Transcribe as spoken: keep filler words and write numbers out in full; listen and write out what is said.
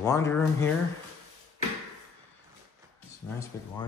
Laundry room here. It's a nice big laundry.